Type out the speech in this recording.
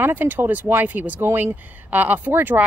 Jonathan told his wife he was going for a drive.